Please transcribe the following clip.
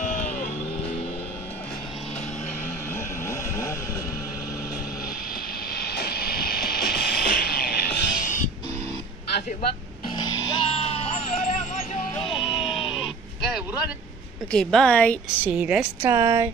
Asik banget. Oke, buruan ya. Okay, bye. See you next time.